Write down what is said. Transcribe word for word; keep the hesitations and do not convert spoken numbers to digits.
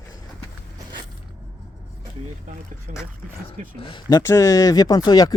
Przyjeść panu te książeczki wszystkie, czy nie? Znaczy, wie pan co, jak